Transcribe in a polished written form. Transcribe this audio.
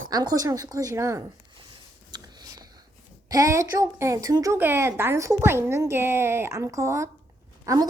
암컷이랑 수컷이랑 배 쪽, 등 쪽에 난소가 있는 게 암컷, 아무.